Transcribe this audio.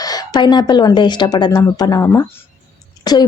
Pineapple ಒಂದೇ ಇಷ್ಟಪಡೋದು ನಮ್ಮಪ್ಪ ನಮ್ಮಮ್ಮ. ಸೊ.